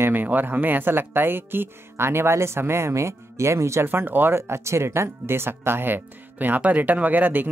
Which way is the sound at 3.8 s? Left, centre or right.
Right.